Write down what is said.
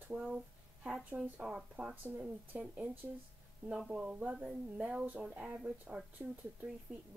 12, hatchlings are approximately 10 inches. Number 11, males on average are 2 to 3 feet.